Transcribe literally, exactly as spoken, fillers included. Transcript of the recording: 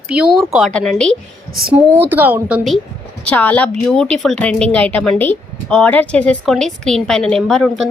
Pure cotton అండి, స్మూత్గా ఉంటుంది. చాలా beautiful trending item అండి. ఆర్డర్ చేసేసుకోండి, స్క్రీన్ పైన నెంబర్ ఉంటుంది.